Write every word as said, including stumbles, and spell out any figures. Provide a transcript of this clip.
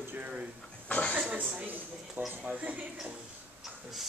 Jerry. So excited. Plus five hundred points.